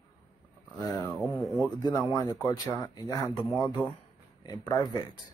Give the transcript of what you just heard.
Ụmụ di na nwaanyị kọcha, enye ha ndụmọdụ in private.